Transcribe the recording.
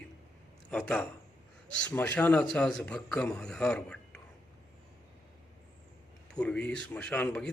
आता स्मशानाचाच भक्कम आधार वाटतो. पूर्वी स्मशान बघितलं.